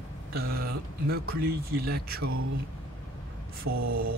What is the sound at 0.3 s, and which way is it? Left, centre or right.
Speech, right.